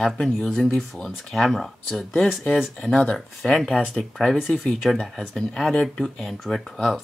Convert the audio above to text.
Have been using the phone's camera. So this is another fantastic privacy feature that has been added to Android 12.